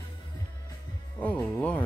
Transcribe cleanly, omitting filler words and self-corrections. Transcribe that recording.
Oh, Lord.